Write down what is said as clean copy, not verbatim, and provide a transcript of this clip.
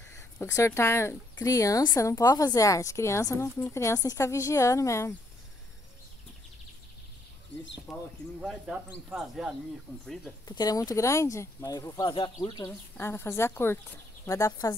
Porque o senhor tá criança, não pode fazer arte. Criança, não, criança tem que ficar vigiando mesmo. Esse pau aqui não vai dar pra mim fazer a linha comprida. Porque ele é muito grande? Mas eu vou fazer a curta, né? Ah, vai fazer a curta. Vai dar pra fazer.